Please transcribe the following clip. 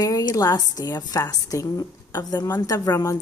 Very last day of fasting of the month of Ramadan.